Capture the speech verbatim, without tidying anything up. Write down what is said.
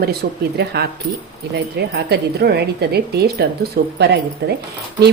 ಸೊಪ್ಪಿದ್ರೆ ಹಾಕಿ, ಇಲ್ಲದಿದ್ದರೆ ಹಾಕದಿದ್ರೂ ನಡೀತದೆ. ಟೇಸ್ಟ್ ಅಂತೂ ಸೂಪರ್ ಆಗಿರ್ತದೆ. ನೀವು.